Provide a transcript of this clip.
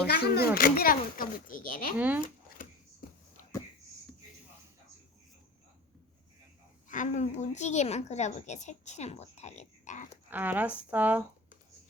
내가 한번 신기하다. 만들어 볼까, 무지개를? 응? 한번 무지개만 그려볼게. 색칠은 못하겠다. 알았어.